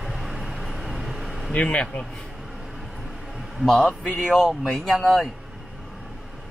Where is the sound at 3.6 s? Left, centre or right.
Centre.